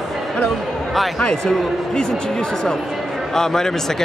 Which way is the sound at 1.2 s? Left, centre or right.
Centre.